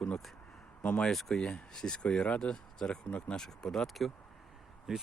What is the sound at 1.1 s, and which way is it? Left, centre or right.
Speech, centre.